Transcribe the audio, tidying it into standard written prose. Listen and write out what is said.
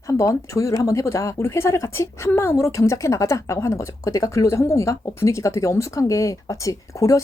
한번 조율을 한번 해보자. 우리 회사를 같이 한 마음으로 경작해 나가자라고 하는 거죠. 그때가 근로자 홍공희가 분위기가 되게 엄숙한 게 마치 고려.